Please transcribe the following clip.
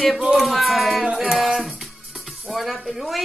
Boaz. Buona per lui.